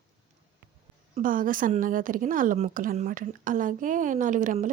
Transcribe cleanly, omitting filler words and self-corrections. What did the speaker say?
బాగా సన్నగా తరిగిన అల్లం ముక్కలు అనమాట. అలాగే 4 రెమ్మలు.